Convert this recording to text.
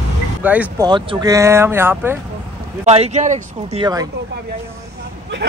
Guys पहुंच चुके हैं हम यहाँ पे। बाइक है और एक स्कूटी है भाई।